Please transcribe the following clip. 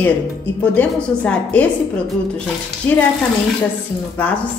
E podemos usar esse produto, gente, diretamente assim no vaso.